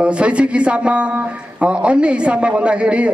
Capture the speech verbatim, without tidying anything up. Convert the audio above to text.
शैक्षिक हिसाबमा, अन्य हिसाबमा भन्दाखेरि।